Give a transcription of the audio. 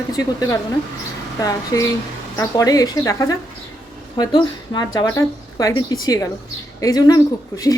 কিছুই করতে পারবো না। তা সেই তারপরে এসে দেখা যাক, হয়তো মার যাওয়াটা কয়েকদিন পিছিয়ে গেল, এই জন্য আমি খুব খুশি।